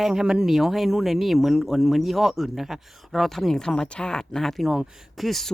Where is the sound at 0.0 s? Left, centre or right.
Centre.